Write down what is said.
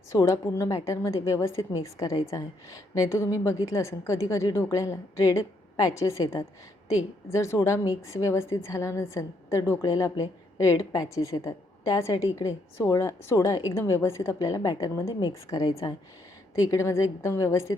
सोडा पूर्ण बॅटरमध्ये व्यवस्थित मिक्स करायचा आहे, नाही तर तुम्ही बघितलं असेल कधी कधी ढोकळ्याला रेड पॅचेस येतात. ते जर सोडा मिक्स व्यवस्थित झाला नसेल तर ढोकळ्याला आपले रेड पॅचेस येतात. त्यासाठी इकडे सोडा एकदम व्यवस्थित आपल्याला बॅटरमध्ये मिक्स करायचा आहे. तर इकडे माझं एकदम व्यवस्थित.